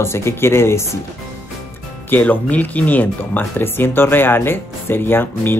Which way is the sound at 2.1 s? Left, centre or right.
Left.